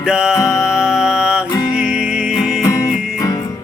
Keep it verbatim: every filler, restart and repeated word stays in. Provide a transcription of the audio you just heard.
Dahil.